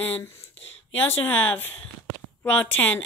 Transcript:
And we also have Rotan